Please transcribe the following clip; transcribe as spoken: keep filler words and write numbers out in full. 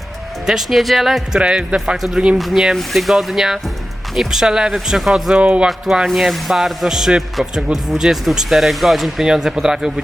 Też niedzielę, która jest de facto drugim dniem tygodnia, i przelewy przechodzą aktualnie bardzo szybko. W ciągu dwudziestu czterech godzin pieniądze potrafią być.